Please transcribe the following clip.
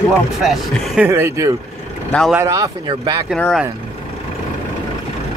Walk fast. They do. Now let off and you're back in her end.